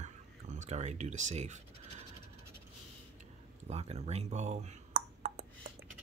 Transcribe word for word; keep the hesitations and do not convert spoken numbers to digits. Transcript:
Almost got ready to do the safe. Locking a rainbow.